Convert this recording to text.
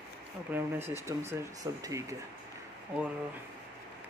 अपने अपने सिस्टम से सब ठीक है। और।